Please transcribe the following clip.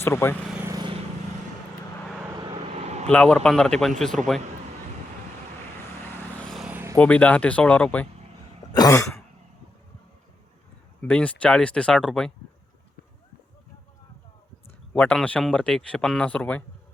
रुपये. फ्लावर 15 ते 25 रुपये. कोबी 10 ते 16 रुपये. बीन्स 40 ते 60 रुपये. वाटाणा 100 ते 150 रुपये.